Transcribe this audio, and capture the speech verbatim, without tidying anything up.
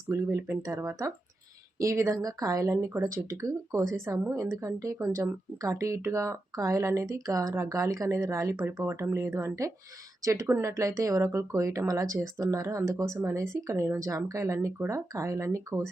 స్కూల్కి వెళ్ళిపోయిన తర్వాత ఈ విధంగా కాయలన్నీ కూడా చెట్టుకు కోసేసాము. ఎందుకంటే కొంచెం అటు ఇటుగా కాయలు అనేది గాలికి అనేది రాలి పడిపోవటం లేదు అంటే చెట్టుకున్నట్లయితే ఎవరో ఒకరు కోయటం అలా చేస్తున్నారు. అందుకోసం అనేసి ఇక్కడ నేను జామకాయలన్నీ కూడా కాయలన్నీ కోసి.